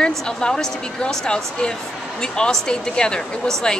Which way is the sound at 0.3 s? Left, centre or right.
Centre.